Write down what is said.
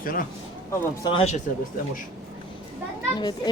Ablam sana her şey serbest Emoş. Evet.